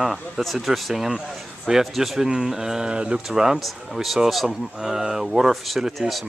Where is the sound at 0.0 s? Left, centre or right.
Centre; by 3.2 s right.